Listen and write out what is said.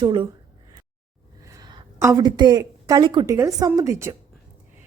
അവിടുത്തെ കളിക്കുട്ടികൾ സമ്മതിച്ചു.